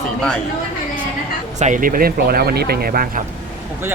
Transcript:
สีใหม่ ใส่ Rebellion Pro แล้ววันนี้เป็นไงบ้างครับ ผมก็